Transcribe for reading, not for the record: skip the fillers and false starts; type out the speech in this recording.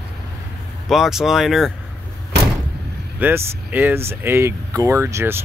Boxliner. This is a gorgeous